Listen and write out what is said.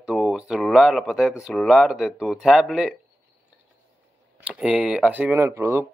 Tu celular, la pantalla de tu celular, de tu tablet. Y así viene el producto.